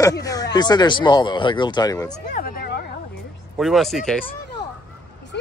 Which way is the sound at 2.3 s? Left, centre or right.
Left.